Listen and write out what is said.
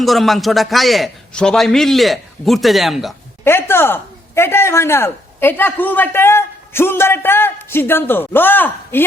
গরম মাংসটা খাইয়ে সবাই মিললে ঘুরতে যাই আমরা। এই তো এটাই ফাইনাল। এটা খুব একটা সুন্দর একটা সিদ্ধান্ত। ল।